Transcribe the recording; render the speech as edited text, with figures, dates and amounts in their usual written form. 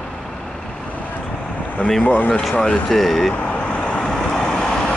I mean, what I'm going to try to do